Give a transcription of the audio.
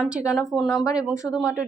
ঠিকানা, phone number এবং শুধুমাত্র।